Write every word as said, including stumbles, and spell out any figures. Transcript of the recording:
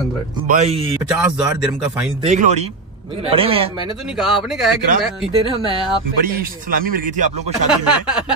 भाई पचास हजार दिरहम का फाइन देख लो। अरीब पड़े हुए हैं। मैंने तो नहीं कहा, आपने कहा कि मैं दिरहम है। आप बड़ी सलामी मिल गई थी आप लोगों को शादी में।